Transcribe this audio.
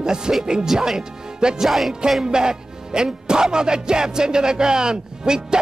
The sleeping giant. The giant came back and pummeled the Japs into the ground. We